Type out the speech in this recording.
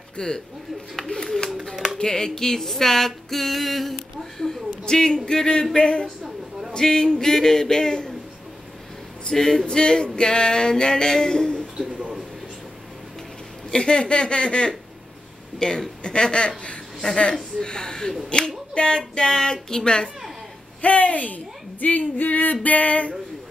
くケーキサク Jingle bell, jingle bell 鈴が鳴る。いただきます。 Hey, jingle bell。